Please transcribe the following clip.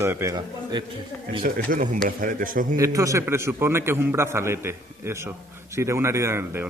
De pega. Este, eso no es un brazalete, eso es un... Esto se presupone que es un brazalete, eso. Sí, de una herida en el dedo.